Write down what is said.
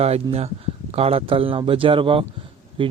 આજના કાળા તલના બજાર ભાવ.